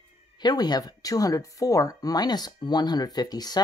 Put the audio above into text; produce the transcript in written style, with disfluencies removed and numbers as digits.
Here we have 204 minus 157.